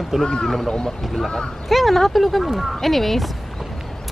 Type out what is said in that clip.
Tulog, hindi naman ako maglalakad. Kaya nga, nakatulugan mo na. Anyways,